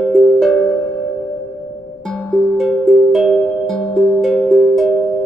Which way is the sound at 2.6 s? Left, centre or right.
Centre.